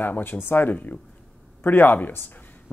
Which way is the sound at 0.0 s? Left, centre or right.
Left.